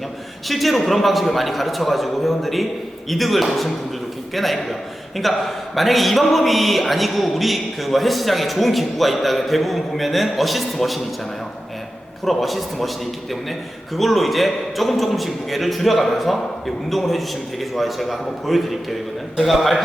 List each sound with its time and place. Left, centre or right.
0.4 s a man's voice: centre
12.2 s a man's voice: centre
13.9 s a man's voice: centre